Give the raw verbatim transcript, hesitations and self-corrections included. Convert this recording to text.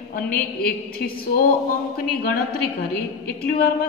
અને એકથી સો અંકની ગણતરી કરી. એટલી વારમાં.